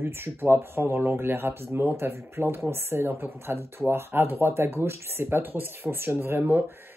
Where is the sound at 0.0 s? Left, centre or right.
Right.